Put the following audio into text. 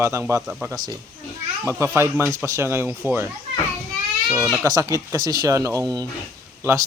Batang bata pa kasi. Magpa 5 months pa siya ngayong 4. So nagkasakit kasi siya noong last